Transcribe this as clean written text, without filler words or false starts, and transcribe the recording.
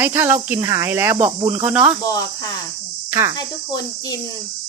ถ้าเรากินหายแล้วบอกบุญเขาเนาะ บอกค่ะ ค่ะ ให้ทุกคนกิน